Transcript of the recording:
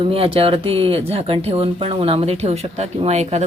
तुम्ही याच्यावरती झाकण ठेवून पण उन्हामध्ये ठेवू शकता किंवा एखादं.